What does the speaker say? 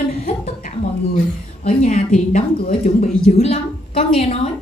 Hết tất cả mọi người ở nhà thì đóng cửa chuẩn bị dữ lắm, có nghe nói.